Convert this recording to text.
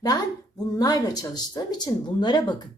Ben bunlarla çalıştığım için bunlara bakıp